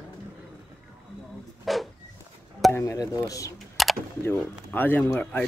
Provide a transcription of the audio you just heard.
है मेरे दोस्त जो आज हम।